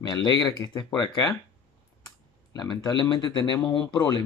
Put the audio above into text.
Me alegra que estés por acá. Lamentablemente tenemos un problema.